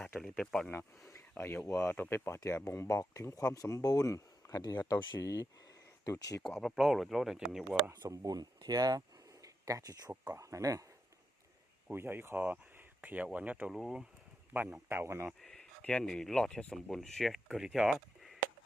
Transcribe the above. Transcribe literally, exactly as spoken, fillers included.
Trở lại bé bọn nó ởว่าตัวbé bọn thì บ่งบอกถึงความสมบูรณ์ hạt thì tàu sĩ tụ chỉ quả bao bao rồi rồi là chỉ nhiềuว่าสมบูรณ์เทีย กาchỉ chuột cỏ này nè. Cú giờ khó khíaว่าnhớ tàu lú ban nòng tàu nóเทียนี่ลอดเทียสมบูรณ์เสียเกิดที่.